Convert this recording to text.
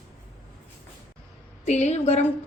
તેલ ગરમ.